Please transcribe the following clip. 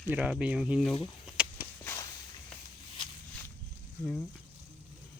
Grabe yung hinog. Yun.